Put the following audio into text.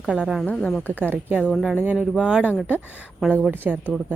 കളറാണ് നമുക്ക് കറിക്ക്. അതുകൊണ്ടാണ് ഞാൻ ഒരുപാട് അങ്ങോട്ട് മുളക് പൊടി ചേർത്ത് കൊടുക്കുക.